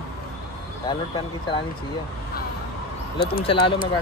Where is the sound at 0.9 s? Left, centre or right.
Centre.